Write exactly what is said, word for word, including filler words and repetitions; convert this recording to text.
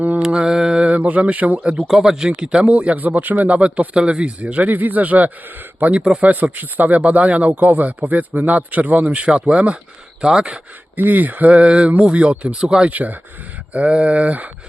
E, możemy się edukować dzięki temu, jak zobaczymy nawet to w telewizji. Jeżeli widzę, że pani profesor przedstawia badania naukowe, powiedzmy, nad czerwonym światłem, tak, i e, mówi o tym, słuchajcie, e,